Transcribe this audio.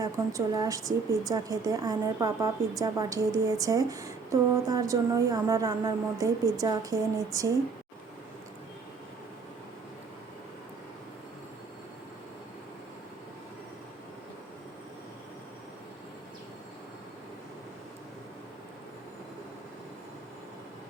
এখন চলে আসছি পিৎজা খেতে। আয়নের পাপা পিৎজা পাঠিয়ে দিয়েছে, তো তার জন্যই আমরা রান্নার মধ্যেই পিৎজা খেয়ে নিচ্ছি।